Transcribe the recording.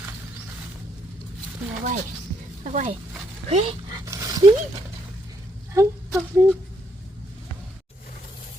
ไว้ ไว้ เฮ้ย เฮ้ย หั้นดอกหนึ่ง